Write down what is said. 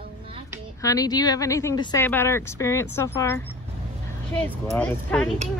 Honey, do you have anything to say about our experience so far? Glad it's pretty.